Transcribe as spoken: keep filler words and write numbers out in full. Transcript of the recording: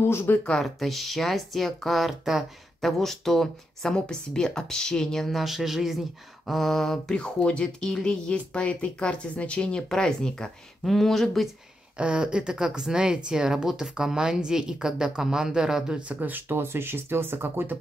Дружбы, карта счастья, карта того, что само по себе общение в нашей жизни э, приходит, или есть по этой карте значение праздника. Может быть, э, это как, знаете, работа в команде, и когда команда радуется, что осуществился какой-то